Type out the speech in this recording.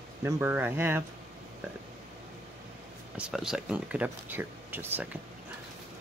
number I have, but I suppose I can look it up here just a second.